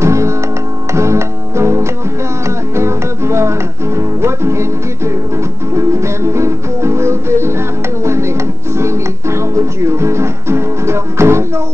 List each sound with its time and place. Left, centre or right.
0.0 s music: right